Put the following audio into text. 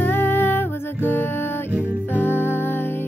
There was a girl you'd find.